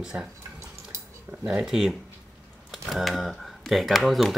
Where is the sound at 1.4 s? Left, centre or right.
Centre.